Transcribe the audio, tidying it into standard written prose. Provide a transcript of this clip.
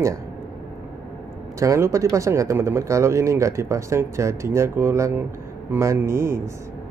Jangan lupa dipasang ya teman-teman, kalau ini nggak dipasang jadinya kurang manis.